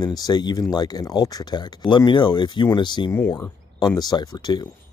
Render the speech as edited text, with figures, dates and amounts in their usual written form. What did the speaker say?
Than say even like an Ultratech. Let me know if you want to see more on the Cipher 2.